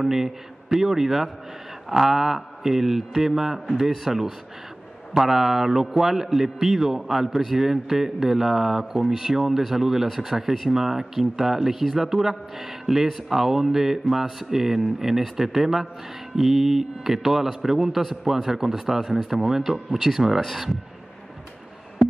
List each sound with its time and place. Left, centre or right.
0.7 s a man's voice: centre
20.3 s speech: centre